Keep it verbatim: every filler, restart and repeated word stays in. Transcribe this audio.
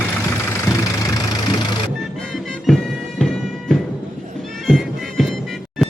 (no speech)